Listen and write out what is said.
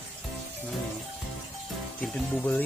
น้ำเหนียว กินเป็นบลูเบอร์รี่